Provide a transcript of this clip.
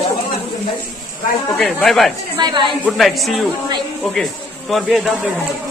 Okay, bye bye. Bye bye. Good night, see you. Okay, তোমার বিয়ে দাও কিন্তু।